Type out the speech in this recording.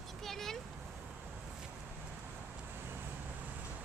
İpenin.